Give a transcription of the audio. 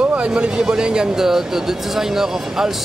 I'm Olivier Bolling, I'm the designer of